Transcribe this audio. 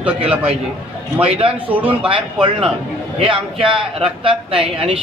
केलं पाहिजे. मैदान सोडून बाहेर पडणं हे आमच्या रक्तात नाही आणि.